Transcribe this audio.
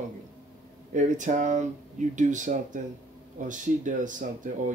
Every time you do something or she does something or